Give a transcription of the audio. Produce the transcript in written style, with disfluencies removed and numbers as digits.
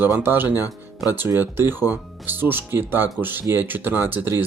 Завантаження, працює тихо. В сушки також є 14 різних.